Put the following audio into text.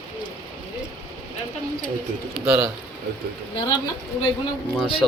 দাঁড়া। মাশাআল্লাহ।